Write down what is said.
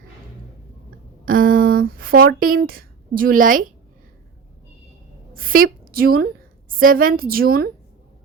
14th July, 5th June, 7th June.